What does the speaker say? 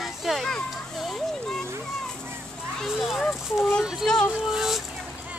Good. Okay, let's go.